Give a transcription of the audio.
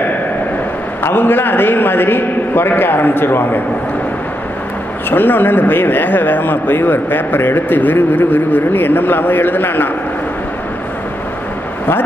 அவங்களும் அதே மாதிரி குறைக்க ஆரம்பிச்சிருவாங்க. சொன்னோன்னே அந்த பையன் வேக வேகமாக போய் ஒரு பேப்பர் எடுத்து விறு விறு விறு விறுன்னு என்னமில்லாமல் எழுதுனானா.